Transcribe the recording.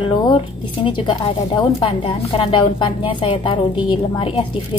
Telur. Di sini juga ada daun pandan, karena daun pandannya saya taruh di lemari es di freezer.